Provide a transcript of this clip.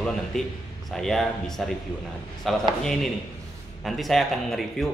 Allah nanti saya bisa review. Nah, salah satunya ini nih. Nanti saya akan nge-review.